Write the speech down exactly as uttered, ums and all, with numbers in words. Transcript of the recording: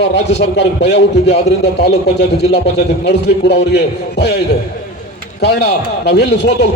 ರಾಜ್ಯ ಸರ್ಕಾರಕ್ಕೆ ಭಯ ಹುಟ್ಟಿದೆ. ಅದರಿಂದ ತಾಲೂಕ್ ಪಂಚಾಯತಿ, ಜಿಲ್ಲಾ ಪಂಚಾಯತಿ ನಡೆಸ್ಲಿಕ್ಕೆ ಕೂಡ ಅವರಿಗೆ ಭಯ ಇದೆ. ಕಾರಣ, ನಾವೆಲ್ಲಿ ಸೋತೋಗ್ತೀವಿ.